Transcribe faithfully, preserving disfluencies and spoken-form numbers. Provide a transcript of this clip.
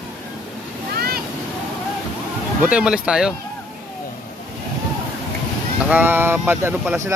Buti umalis tayo. Naka-mad ano pala sila.